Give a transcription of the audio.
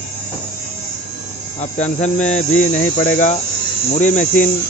आप टेंशन में भी नहीं पड़ेगा। मुड़ी मशीन।